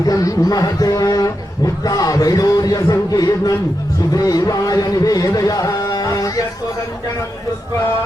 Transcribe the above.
మహత్ ముక్తా వైడూర్య సంకీర్ణం సుగ్రీవాయ నివేదయ. దృష్ట్వా.